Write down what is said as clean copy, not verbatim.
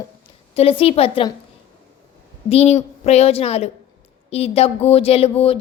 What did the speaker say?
తులసి పత్రం దీని ప్రయోజనాలు: ఇది దగ్గు, జలుబు.